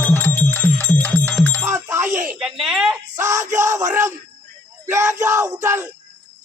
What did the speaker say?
அம்மா தாயே, என்ன? சாக வரம் வேகா உடல்.